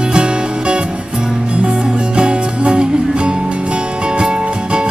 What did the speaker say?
This is God's plan.